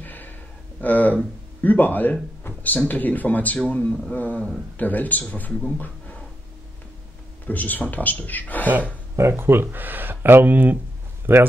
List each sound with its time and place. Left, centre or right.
0.0 s a sound: left
1.6 s speech: left
2.4 s a sound: left
2.9 s speech: left
7.4 s speech: left
9.3 s speech: right